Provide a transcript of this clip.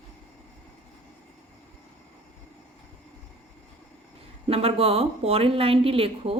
Number গ, পরের লাইনটি লেখো।